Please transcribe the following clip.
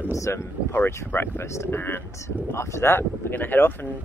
Some porridge for breakfast, and after that we're going to head off and